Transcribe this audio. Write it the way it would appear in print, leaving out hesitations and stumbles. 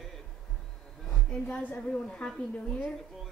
And guys, everyone, Happy New Year.